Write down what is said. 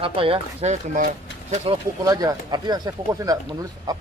Apa ya? Saya selalu pukul aja. Artinya saya pukul, saya tidak menulis.